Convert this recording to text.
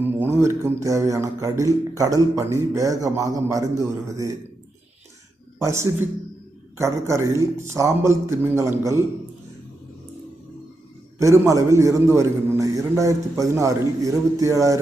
உணவிற்கும் தேவையான கடல் பனி வேகமாக மறைந்து வருவதே. பசிபிக் கடற்கரையில் சாம்பல் திமிங்கலங்கள் பெருமளவில் இறந்து வருகின்றன. 2016இல் 27,000.